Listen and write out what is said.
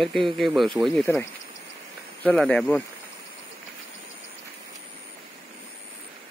Cái bờ suối như thế này rất là đẹp luôn.